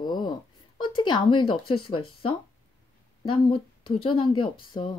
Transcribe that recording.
어떻게 아무 일도 없을 수가 있어? 난 뭐 도전한 게 없어.